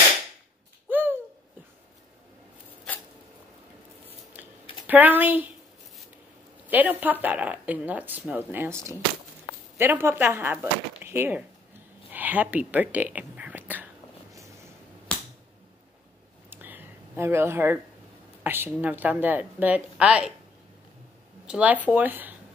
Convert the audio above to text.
Woo! Apparently, they don't pop that hot. And that smelled nasty. They don't pop that hot, but here. Happy birthday, America. That really hurt. I shouldn't have done that. But July 4th.